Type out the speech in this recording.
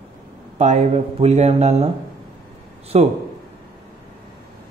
पाई भूल गए हम डालना। सो।